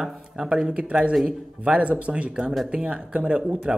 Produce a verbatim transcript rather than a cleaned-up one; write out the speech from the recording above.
É um aparelho que traz aí várias opções de câmera, tem a câmera ultra